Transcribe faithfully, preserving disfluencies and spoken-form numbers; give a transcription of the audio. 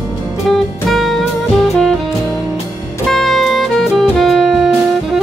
(no speech)